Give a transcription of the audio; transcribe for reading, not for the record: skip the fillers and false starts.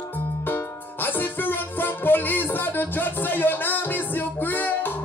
As if you run from police or the judge say your name is your grave.